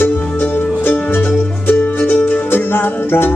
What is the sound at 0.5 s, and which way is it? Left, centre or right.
Music, left.